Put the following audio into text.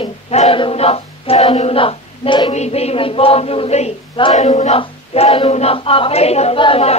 Kernewnos, Kernewnos, may we be reborn through thee. Kernewnos, Kernewnos, our faith.